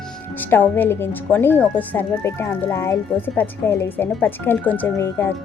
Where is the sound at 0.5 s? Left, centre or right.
Centre.